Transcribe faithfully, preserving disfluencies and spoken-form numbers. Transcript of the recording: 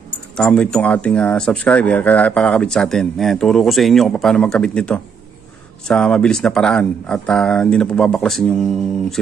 Kamo itong ating uh, subscriber, kaya ipakakabit sa atin. Ayan, turo ko sa inyo kung paano magkabit nito sa mabilis na paraan at uh, hindi na po babaklasin yung